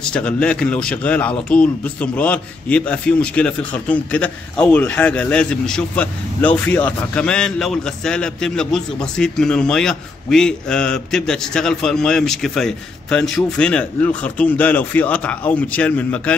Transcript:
تشتغل، لكن لو شغال على طول باستمرار يبقى في مشكلة في الخرطوم كده. أول حاجة لازم نشوفها لو في قطع. كمان لو الغسالة بتملى جزء بسيط من المية وبتبدا تشتغل فالميه مش كفاية، فنشوف هنا للخرطوم ده لو في قطع أو متشال من مكان.